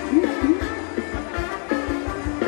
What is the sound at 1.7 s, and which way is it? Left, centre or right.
Music, centre.